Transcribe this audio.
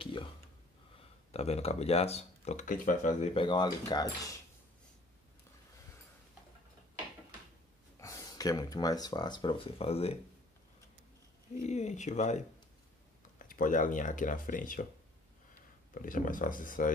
Aqui, ó. Tá vendo o cabo de aço? Então o que a gente vai fazer? Pegar um alicate, que é muito mais fácil pra você fazer. E a gente pode alinhar aqui na frente, ó, pra deixar mais fácil sair.